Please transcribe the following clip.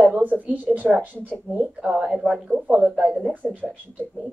Levels of each interaction technique at one go, followed by the next interaction technique.